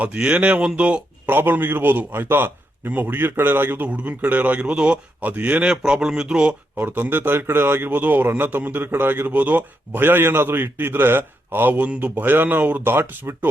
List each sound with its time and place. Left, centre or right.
0.0 s speech: centre
1.3 s a man's voice: right
5.7 s speech: centre
6.7 s a man's voice: right